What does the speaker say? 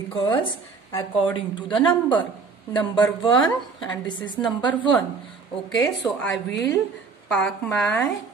Vehicles according to the number. Number 1 and this is number 1. Okay, so I will park my